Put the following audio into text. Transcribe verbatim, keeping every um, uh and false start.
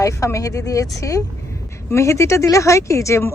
রাইফা মেহেদি দিয়েছি। মেহেদিটা দিলে হয় কি যে।